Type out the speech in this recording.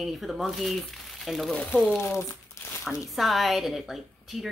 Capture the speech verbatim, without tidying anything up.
You put the monkeys in the little holes on each side, and it like teeter.